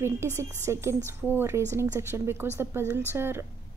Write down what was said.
26 seconds for reasoning section because the puzzles are